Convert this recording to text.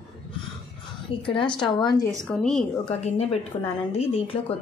ఇక్కడ stove on చేసుకొని ఒక గిన్నె పెట్టుకున్నానండి. దీంట్లో